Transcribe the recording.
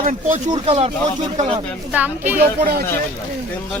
প্রচুর কালার, প্রচুর কালার। দাম কি? ওপরে আছে।